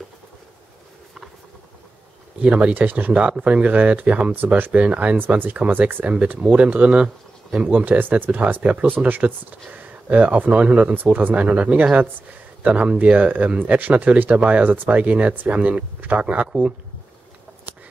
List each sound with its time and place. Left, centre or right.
2.4 s speech: right
2.7 s speech: right
4.8 s speech: right
6.0 s speech: right
13.2 s speech: right